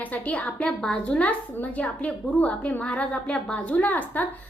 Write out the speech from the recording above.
आपल्या बाजूलाच, म्हणजे आपले गुरु, आपले महाराज आपल्या बाजूला असतात.